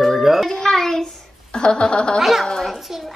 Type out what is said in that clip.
Here we go. Close your eyes. I don't want to.